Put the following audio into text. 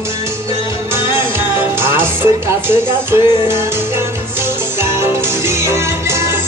Asik, asik, asik.